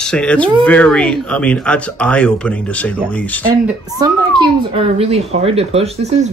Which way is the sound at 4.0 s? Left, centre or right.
Centre.